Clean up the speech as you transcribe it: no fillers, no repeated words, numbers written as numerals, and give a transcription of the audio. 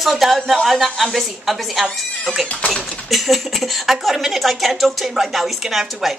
No, I'm busy. I'm busy out. Okay, thank you. I've got a minute. I can't talk to him right now. He's going to have to wait.